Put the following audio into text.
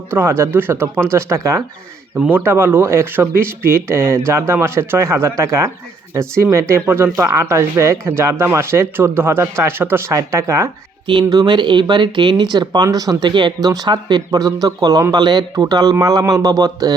17,250 টাকা। মোটা বালু 120 ফিট, যার দাম আসে 6,000 টাকা। সিমেন্ট এ পর্যন্ত 28 ব্যাগ, যার দাম আসে 14,460 টাকা। তিন রুমের এই বাড়িটি নিচের ফাউন্ডেশন থেকে একদম 7 ফিট পর্যন্ত কলম বালে টোটাল মালামাল বাবদ।